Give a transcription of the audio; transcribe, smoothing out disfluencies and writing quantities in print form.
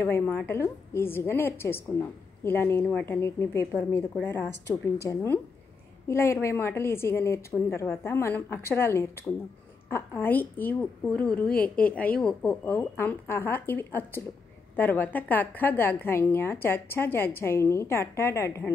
20 మాటలు ఈజీగా నేర్చేసుకుందాం. ఇలా నేను వాటన్నిటిని పేపర్ మీద కూడా రాసి చూపించాను. ఇలా 20 మాటలు ఈజీగా నేర్చుకున్న తర్వాత మనం అక్షరాలు నేర్చుకుందాం. అ, ఐ, ఈ, ఉ, రు, రు, ఏ, ఏ, I, O, ఓ, ఔ, అం, అహ ఇవి అచ్చులు. తర్వాత క, ఖ, గ, ఘ, ఞ, చ, ఛ, జ, ఝ, ణి, ట, ఠ, డ, ఢ.